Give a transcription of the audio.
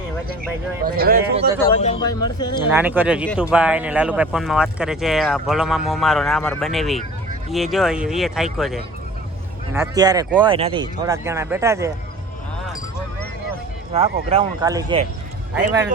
વજનભાઈ જો એ નાની કરે જીતુભાઈ ને લાલુભાઈ ફોનમાં વાત કરે છે. આ ભોલો મામો અમારો ને આ અમારો બનેવી એ જો એ થાક્યો છે. અને અત્યારે કોઈ નથી, થોડાક જણા બેઠા છે. આખો ગ્રાઉન્ડ ખાલી છે. આવ્યા.